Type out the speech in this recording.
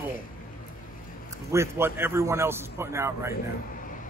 With what everyone else is putting out right now.